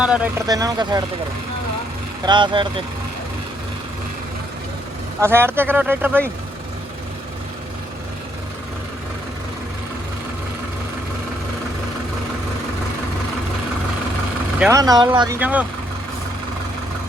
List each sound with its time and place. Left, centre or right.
0.0 s speech: centre
2.2 s speech: centre
5.2 s speech: centre
14.6 s speech: centre